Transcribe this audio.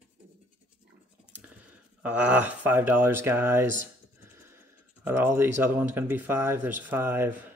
Ah, $5, guys. Are all these other ones going to be 5? There's 5.